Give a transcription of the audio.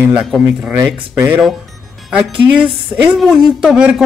En la Comic Rex, pero aquí es bonito ver cómo